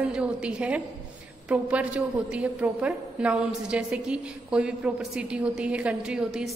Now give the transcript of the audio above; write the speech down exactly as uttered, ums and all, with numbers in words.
जो होती है प्रॉपर जो होती है प्रॉपर नाउन्स, जैसे कि कोई भी प्रॉपर सिटी होती है, कंट्री होती है।